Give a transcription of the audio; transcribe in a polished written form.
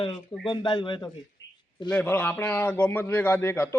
ગોમ બાજુ હોય તો કે. એટલે ભલો આપણા ગામમાં તો એક આ એક હતો.